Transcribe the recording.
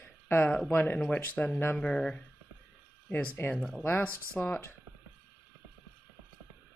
One in which the number is in the last slot.